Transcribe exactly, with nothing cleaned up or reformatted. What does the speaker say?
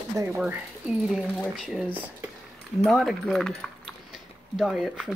They were eating, which is not a good diet for